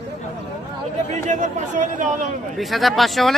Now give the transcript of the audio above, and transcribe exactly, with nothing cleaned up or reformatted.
বিশ হাজার পাঁচশো হলে দেওয়া যাবে। বিশ হাজার পাঁচশো হলে।